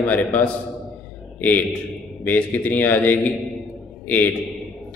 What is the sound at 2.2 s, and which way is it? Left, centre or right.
A man's voice, left.